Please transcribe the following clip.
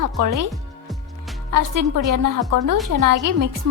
ಹಾಕ್ಕೊಳ್ಳಿ. ಅರಿಶಿನ ಪುಡಿಯನ್ನು ಹಾಕ್ಕೊಂಡು ಚೆನ್ನಾಗಿ ಮಿಕ್ಸ್.